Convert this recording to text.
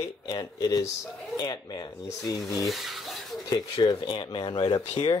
And it is Ant-Man. You see the picture of Ant-Man right up here.